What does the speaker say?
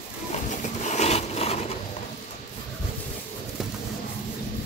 (no speech)